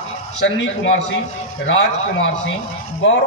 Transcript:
Sunny Kumar Singh, Raj Kumar Singh, Gaurav.